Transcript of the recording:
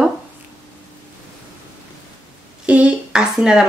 Y así nada